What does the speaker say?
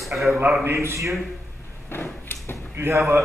I got a lot of names here. Do you have